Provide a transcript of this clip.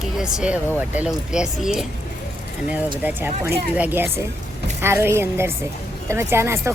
ગયો છે. હવે હોટેલે ઉતર્યા છીએ અને હવે બધા ચા પાણી પીવા ગયા છે. આરોહી અંદર છે. તમે ચા નાસ્તો.